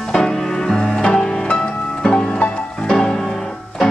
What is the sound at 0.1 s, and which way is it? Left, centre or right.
Music, centre.